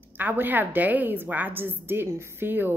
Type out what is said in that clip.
I would have days where I just didn't feel